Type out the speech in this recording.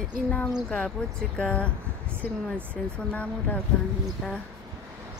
이 나무가 아버지가 심으신 소나무라고 합니다.